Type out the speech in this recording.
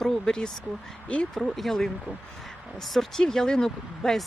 Про берізку і про ялинку. Сортів ялинок.